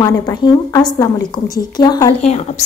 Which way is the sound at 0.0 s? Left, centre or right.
Centre.